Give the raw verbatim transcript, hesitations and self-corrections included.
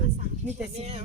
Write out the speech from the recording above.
มีแต่สิ่ง